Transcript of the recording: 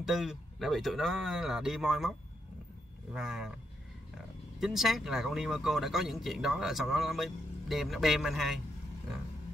Tư đã bị tụi nó là đi moi móc, và chính xác là con Nimaco đã có những chuyện đó, là sau đó nó mới đem nó bem anh hai.